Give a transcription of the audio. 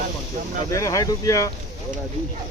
260 રૂપિયા.